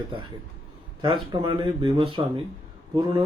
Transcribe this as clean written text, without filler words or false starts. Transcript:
आहे. त्याचप्रमाणे भीमस्वामी पूर्ण.